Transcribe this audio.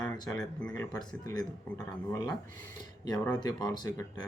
చాలా ఇబ్బందికర పరిస్థితులు ఎదుర్కొంటారు. అందువల్ల ఎవరైతే పాలసీ కట్టారో.